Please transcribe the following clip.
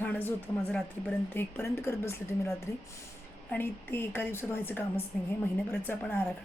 लिखाणच होतं माझं रात्रीपर्यंत, 1पर्यंत करत बसले होते मी रात्री. आणि ते एका दिवसात व्हायचं कामच नाही आहे. महिन्याभराचा आपण आराखडा.